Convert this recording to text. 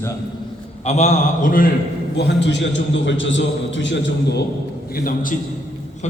아마 오늘 뭐 한 2시간 정도 걸쳐서 2시간 정도 이게 남짓.